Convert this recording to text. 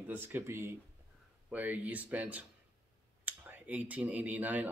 This could be where you spent 1889.